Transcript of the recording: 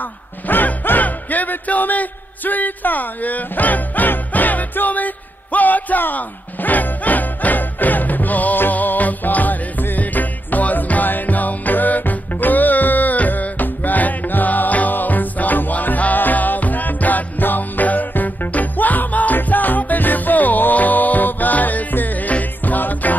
Give it to me three times, yeah. Give it to me four times. 54, 46 was my number. Oh, right now, someone have that number. One more time, 54, 46 was my